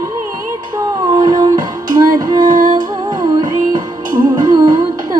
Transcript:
തോലും മരവൂരി.